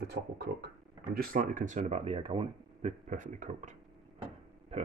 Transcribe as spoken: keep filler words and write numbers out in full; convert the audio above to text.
The top will cook. I'm just slightly concerned about the egg. I want it to be perfectly cooked. Perfect.